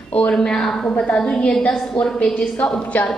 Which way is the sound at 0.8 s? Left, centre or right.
Left.